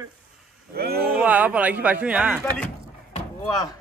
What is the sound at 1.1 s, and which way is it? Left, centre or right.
A man's voice, centre.